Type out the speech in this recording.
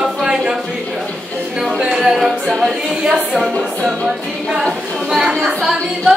Файна пика, на перервах взагалі я сама савадика. У мене самі.